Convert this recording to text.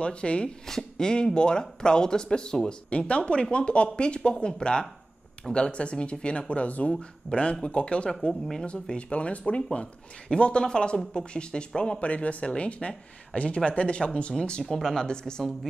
Lote aí ir embora para outras pessoas. Então, por enquanto, opte por comprar o Galaxy S20 FE na cor azul, branco e qualquer outra cor, menos o verde, pelo menos por enquanto. E voltando a falar sobre o Poco X3 Pro, um aparelho excelente, né? A gente vai até deixar alguns links de compra na descrição do vídeo.